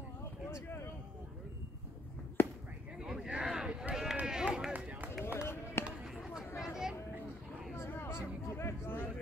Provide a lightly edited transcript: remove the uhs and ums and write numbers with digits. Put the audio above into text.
So you get these like.